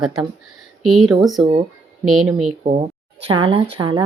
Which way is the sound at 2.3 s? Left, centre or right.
Right.